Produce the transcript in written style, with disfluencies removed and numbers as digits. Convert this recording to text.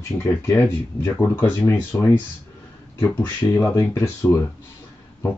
Tinkercad de acordo com as dimensões que eu puxei lá da impressora. Então,